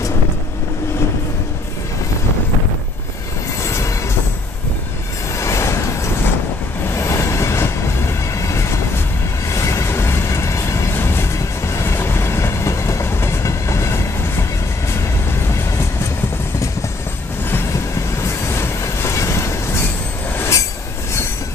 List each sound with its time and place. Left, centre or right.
5.4 s train: left
8.4 s vehicle: left
9.5 s train: left
17.5 s train: left